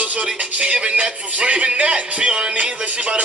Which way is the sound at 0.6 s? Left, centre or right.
Right.